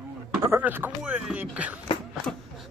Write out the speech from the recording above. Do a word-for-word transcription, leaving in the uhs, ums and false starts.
Earthquake!